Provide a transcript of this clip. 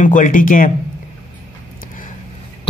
Quality के हैं।